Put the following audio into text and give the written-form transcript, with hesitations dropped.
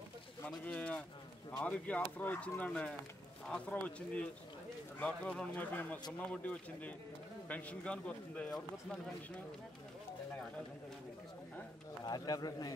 మనకి ఆరోగ్య ఆసరా వచ్చిందండి, ఆసరా వచ్చింది, డ్వాక్రా రుణమాఫీ సున్నా వడ్డీ వచ్చింది, పెన్షన్ కానుక వస్తుంది. ఎవరికి వస్తుందండి పెన్షన్?